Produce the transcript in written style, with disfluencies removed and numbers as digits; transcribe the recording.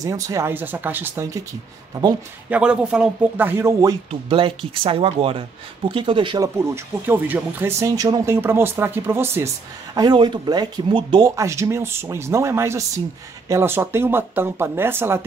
R$ 300 essa caixa estanque aqui, tá bom? E agora eu vou falar um pouco da Hero 8 Black, que saiu agora. Por que que eu deixei ela por último? Porque o vídeo é muito recente, eu não tenho para mostrar aqui para vocês. A Hero 8 Black mudou as dimensões, não é mais assim. Ela só tem uma tampa nessa lateral.